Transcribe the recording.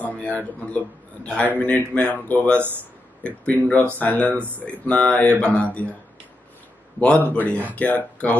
यार, मतलब 2.5 मिनट में हमको बस एक pin drop silence इतना ये बना दिया। बहुत बढ़िया, क्या कहूँ।